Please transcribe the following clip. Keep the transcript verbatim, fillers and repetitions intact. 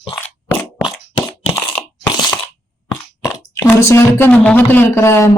ஒரு சிலருக்கு அந்த முகத்துல இருக்கிற.